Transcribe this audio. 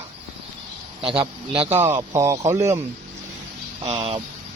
นะครับ แล้วก็พอเขาเริ่ม